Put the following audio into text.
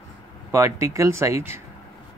Particle size.